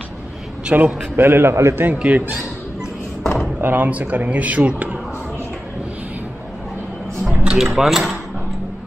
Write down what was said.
चलो पहले लगा लेते हैं गेट, आराम से करेंगे शूट। ये बंद।